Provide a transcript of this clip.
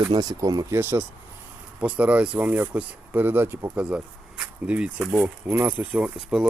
Насекомых. Я зараз постараюсь вам якось передати і показати. Дивіться, бо у нас ось.